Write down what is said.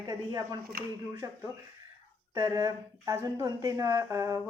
कधीही आपण कुठेही घेऊ शकतो. तर अजून 2-3.